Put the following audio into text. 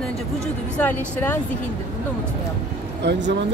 Önce vücudu güzelleştiren zihindir. Bunu da unutmayalım. Aynı zamanda.